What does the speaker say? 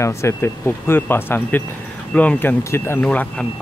วเศรษฐกิจปลูกพืชปลอดสารพิษ ร่วมกันคิดอนุรักษ์พันธุ์